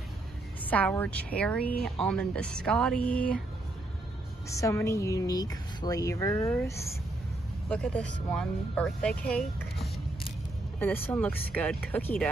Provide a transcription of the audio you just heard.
Sour cherry, almond biscotti. So many unique flavors. Look at this one birthday cake. And this one looks good. Cookie dough.